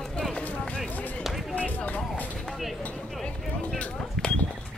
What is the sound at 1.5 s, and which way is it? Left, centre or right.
Music, left.